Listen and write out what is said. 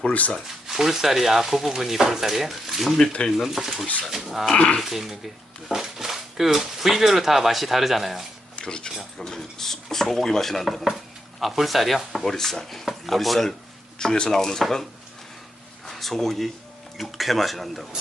볼살. 볼살이, 아, 그 부분이 볼살이에요? 눈 밑에 있는 볼살. 아, 밑에 있는 게. 그 부위별로 다 맛이 다르잖아요. 그렇죠. 그럼 소고기 맛이 난다는. 아, 볼살이요? 머리살. 머리살 중에서 나오는 살은 소고기 육회 맛이 난다고.